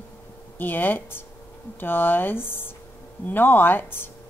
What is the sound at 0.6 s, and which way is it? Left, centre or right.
A woman's voice, left.